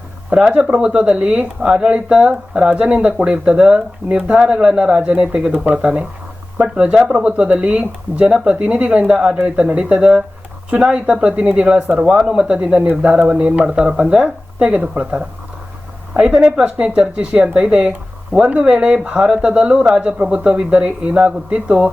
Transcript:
ರಾಜಪ್ರಭುತ್ವದಲ್ಲಿ ಆಡಳಿತ ರಾಜನಿಂದ ಕೂಡಿರ್ತದ, ನಿರ್ಧಾರಗಳನ್ನು ರಾಜನೇ ತೆಗೆದುಕೊಳ್ತಾನೆ. ಬಟ್ ಪ್ರಜಾಪ್ರಭುತ್ವದಲ್ಲಿ ಜನಪ್ರತಿನಿಧಿಗಳಿಂದ ಆಡಳಿತ ನಡೀತದ, ಚುನಾಯಿತ ಪ್ರತಿನಿಧಿಗಳ ಸರ್ವಾನುಮತದಿಂದ ನಿರ್ಧಾರವನ್ನು ಏನು ಮಾಡ್ತಾರಪ್ಪ ಅಂದ್ರೆ ತೆಗೆದುಕೊಳ್ತಾರೆ. ಐದನೇ ಪ್ರಶ್ನೆ ಚರ್ಚಿಸಿ ಅಂತ ಇದೆ. ಒಂದು ವೇಳೆ ಭಾರತದಲ್ಲೂ ರಾಜಪ್ರಭುತ್ವವಿದ್ದರೆ ಏನಾಗುತ್ತಿತ್ತು?